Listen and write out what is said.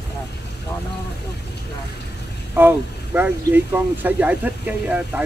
Nó Vậy con sẽ giải thích cái tại.